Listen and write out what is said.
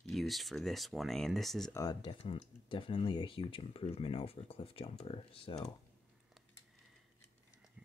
Used for this one, and this is definitely a huge improvement over Cliffjumper. So.